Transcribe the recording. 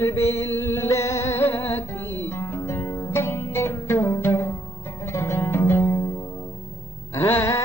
البلاكي.